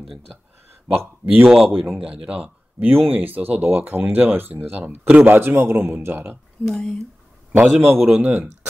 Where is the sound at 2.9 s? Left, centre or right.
Right.